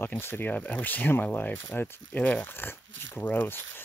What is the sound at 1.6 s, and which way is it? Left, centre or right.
Speech, left.